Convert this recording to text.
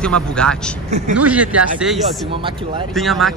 Tem uma Bugatti. No GTA 6 Aqui, ó, tem uma McLaren. Tem a